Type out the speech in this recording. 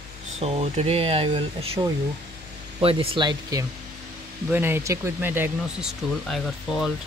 So today I will show you why this light came. When I check with my diagnosis tool, I got fault.